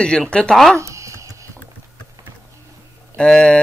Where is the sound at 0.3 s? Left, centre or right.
Centre.